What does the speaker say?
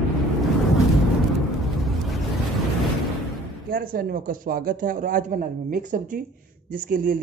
प्यारे से आपका स्वागत है। और आज बना रही हूँ मिक्स सब्जी, जिसके लिए।